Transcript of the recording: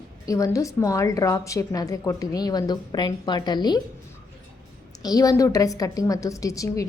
ಈ ಒಂದು small drop ಶೇಪ್ನಾದರೆ ಕೊಟ್ಟಿದ್ದೀನಿ ಈ ಒಂದು ಫ್ರಂಟ್ ಪಾರ್ಟಲ್ಲಿ. ಈ ಒಂದು ಡ್ರೆಸ್ ಕಟ್ಟಿಂಗ್ ಮತ್ತು ಸ್ಟಿಚಿಂಗ್ ವಿಡಿಯೋ.